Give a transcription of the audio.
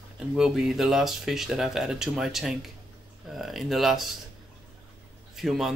And will be the last fish that I've added to my tank in the last few months.